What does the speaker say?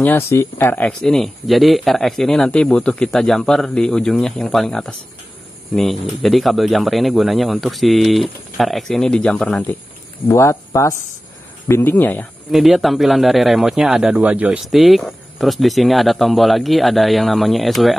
Si RX ini. Jadi RX ini nanti butuh kita jumper di ujungnya yang paling atas. Nih, jadi kabel jumper ini gunanya untuk si RX ini di jumper nanti. Buat pas bindingnya ya. Ini dia tampilan dari remote-nya, ada dua joystick. Terus di sini ada tombol lagi, ada yang namanya SWA.